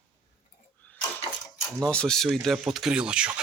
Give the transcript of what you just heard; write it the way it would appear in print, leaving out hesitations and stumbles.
У нас ось йде подкрилочок.